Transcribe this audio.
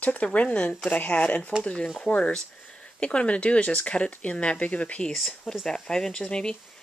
Took the remnant that I had and folded it in quarters. I think what I'm going to do is just cut it in that big of a piece. What is that, 5 inches maybe?